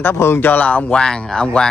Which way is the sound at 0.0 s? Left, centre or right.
Centre.